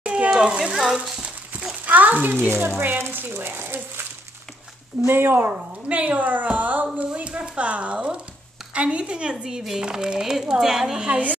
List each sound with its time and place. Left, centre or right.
0.0 s a sound: right
0.3 s a child's voice: centre
1.9 s a sound: right
2.4 s a woman's voice: right
3.3 s speech: right
3.6 s a sound: right
5.0 s speech: right
5.9 s a woman's voice: right; by 11.0 s centre
11.0 s speech: right